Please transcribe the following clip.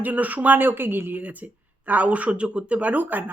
জন্য সমানে ওকে গিলিয়ে গেছে। তা ও সহ্য করতে পারুক আর না।